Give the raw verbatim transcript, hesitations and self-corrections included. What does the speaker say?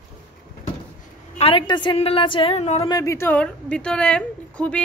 আরেকটা স্যান্ডেল আছে নরমের ভিতর, ভিতরে খুবই।